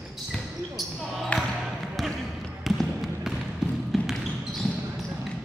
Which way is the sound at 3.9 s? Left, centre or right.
Centre.